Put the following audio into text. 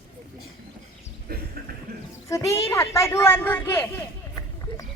सुधीर, हातपाय धु आणि दूध घे.